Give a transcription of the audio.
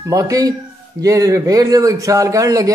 باقی جے فیر جدوں اک سال کہن لگیا۔